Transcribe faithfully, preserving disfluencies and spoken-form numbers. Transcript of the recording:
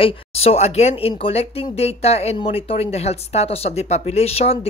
So again, in collecting data and monitoring the health status of the population, the